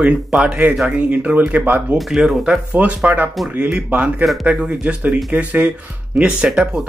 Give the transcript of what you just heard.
Part है जाके interval के बाद वो क्लियर होता है। फर्स्ट पार्ट आपको रियली बांध के रखता है, क्योंकि जिस तरीके से ये सेटअप होता